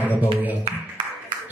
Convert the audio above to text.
Madhabahu yako.